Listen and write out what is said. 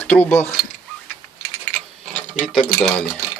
Трубах і так далі.